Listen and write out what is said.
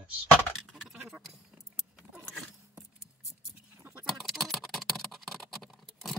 This.